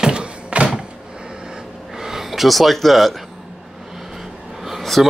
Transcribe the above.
Just like that. See